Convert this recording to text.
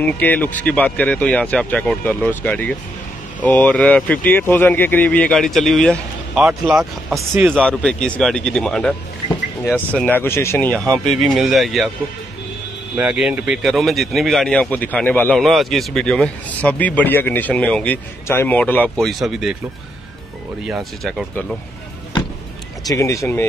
के लुक्स की बात करें तो यहाँ से आप चेकआउट कर लो इस गाड़ी के। और 58,000 के करीब ये गाड़ी चली हुई है। 8,80,000 रुपये की इस गाड़ी की डिमांड है। यस, नेगोशिएशन यहाँ पे भी मिल जाएगी आपको। मैं अगेन रिपीट कर रहा हूँ, मैं जितनी भी गाड़ियाँ आपको दिखाने वाला हूँ ना आज की इस वीडियो में, सभी बढ़िया कंडीशन में होंगी, चाहे मॉडल आप कोई सा भी देख लो। और यहाँ से चेकआउट कर लो, अच्छी कंडीशन में।